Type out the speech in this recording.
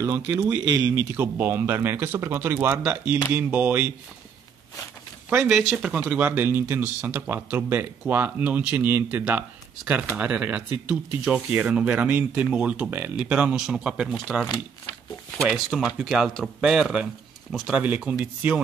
Anche lui, e il mitico Bomberman. Questo per quanto riguarda il Game Boy. Qua invece per quanto riguarda il Nintendo 64, beh, qua non c'è niente da scartare, ragazzi, tutti i giochi erano veramente molto belli, però non sono qua per mostrarvi questo, ma più che altro per mostrarvi le condizioni.